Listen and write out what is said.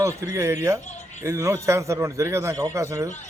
తిరిగే ఏరియా ఇది, no chance, అటువంటి జరిగేదానికి అవకాశం లేదు.